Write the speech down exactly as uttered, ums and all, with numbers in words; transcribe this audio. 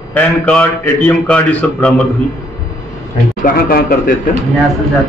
Pan card, A T M card, ये सब बरामद हुई। कहाँ कहाँ करते थे? यहाँ से।